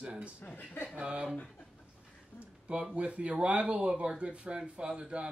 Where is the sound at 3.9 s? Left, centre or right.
Centre.